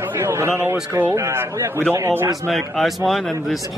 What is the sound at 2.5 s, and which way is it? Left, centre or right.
Speech, centre.